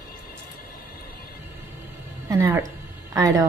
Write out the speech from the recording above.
And add